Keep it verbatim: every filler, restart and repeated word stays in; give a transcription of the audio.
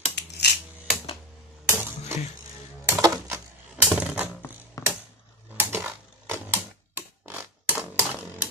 Okay.